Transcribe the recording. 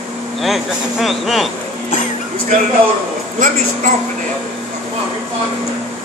Who's got another one? Let me stomp it in. Come on, get pocket.